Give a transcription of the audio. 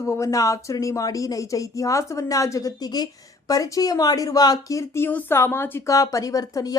ಆಚರಣೆ ಮಾಡಿ ನೈಜ ಇತಿಹಾಸವನ್ನ ಜಗತ್ತಿಗೆ ಪರಿಚಯ ಮಾಡಿರುವ ಕೀರ್ತಿಯು ಸಾಮಾಜಿಕ ಪರಿವರ್ತನೆಯ.